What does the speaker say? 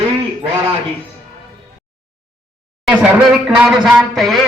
Varahi. Sarva விக்னோபசாந்தயே.